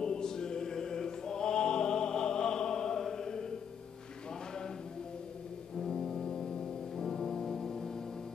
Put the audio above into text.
Crucified my Lord.